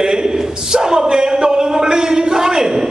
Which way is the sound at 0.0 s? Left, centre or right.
Right.